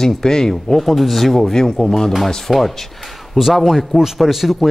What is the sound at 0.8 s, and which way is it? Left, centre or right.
Speech, centre.